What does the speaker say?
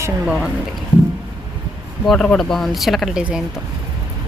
బాగుంది, బోర్డర్ కూడా బాగుంది చిలకల డిజైన్తో.